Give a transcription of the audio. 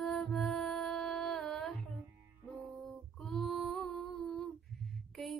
ما حبكم. كيف.